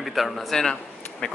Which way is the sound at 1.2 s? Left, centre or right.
Left.